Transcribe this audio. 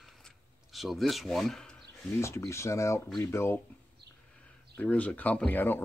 So this one needs to be sent out, rebuilt. There is a company, I don't